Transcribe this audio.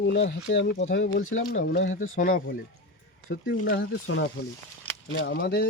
ওনার হাতে আমি প্রথমে বলছিলাম না, ওনার হাতে সোনা ফলে, সত্যি ওনার হাতে সোনা ফলে। মানে আমাদের।